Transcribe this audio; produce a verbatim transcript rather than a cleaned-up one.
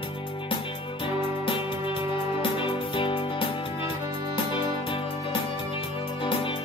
(no speech)